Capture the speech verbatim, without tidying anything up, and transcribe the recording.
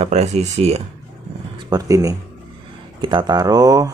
Presisi ya. Nah, seperti ini. Kita taruh.